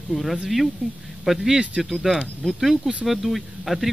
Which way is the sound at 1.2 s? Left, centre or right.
Centre.